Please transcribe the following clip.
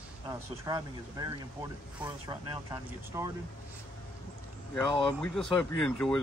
Subscribing is very important for us right now, trying to get started. Y'all, we just hope you enjoy.